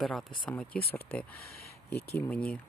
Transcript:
Збирати саме ті сорти, які мені